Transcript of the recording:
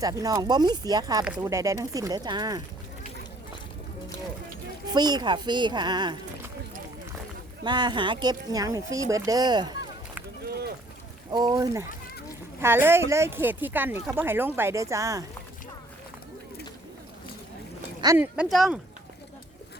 จ้ะพี่น้องบ่มีเสียค่าประตูใดๆทั้งสิ้นเด้อจ้า ฟรีค่ะฟรีค่ะ มาหาเก็บหยังนี่ฟรีเบิดเด้อ โอ้ยนะ ถ้าเลยเขตที่กั้นนี่เขาบ่ให้ลงไปเด้อจ้า อันบรรจง